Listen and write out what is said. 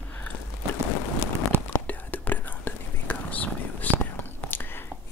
Tomem muito cuidado para não danificar os fios, né?